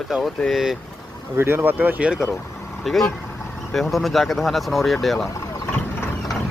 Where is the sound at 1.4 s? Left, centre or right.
Right.